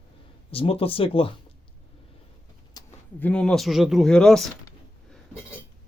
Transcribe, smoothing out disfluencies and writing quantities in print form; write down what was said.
З мотоцикла. Він у нас уже другий раз.